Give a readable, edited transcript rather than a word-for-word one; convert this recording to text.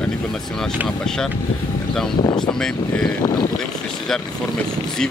A nível nacional estão a baixar, então nós também não podemos festejar de forma efusiva.